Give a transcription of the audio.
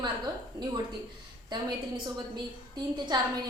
मार्ग निवडतील. त्या मैत्रिणीसोबत मी 3 ते 4 महिने.